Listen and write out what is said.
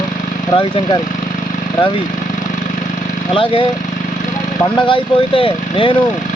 రవిశంకర్ రవి. అలాగే పండగ అయిపోతే నేను.